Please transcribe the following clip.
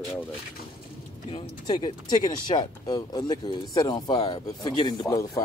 Out, actually. You know, taking a shot of liquor, set it on fire, but forgetting to blow the fire.